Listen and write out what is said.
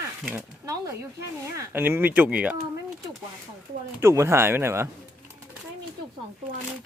น้องเหลืออยู่แค่นี้อ่ะ อันนี้มีจุกอีกอะ เออไม่มีจุกว่ะสองตัวเลย จุกมันหายไปไหนวะ ไม่มีจุกสองตัวมี